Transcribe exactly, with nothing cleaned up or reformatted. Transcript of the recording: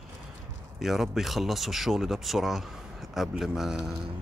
يا رب يخلصوا الشغل ده بسرعة قبل ما.